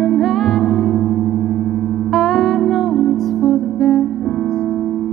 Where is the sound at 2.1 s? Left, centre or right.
Centre.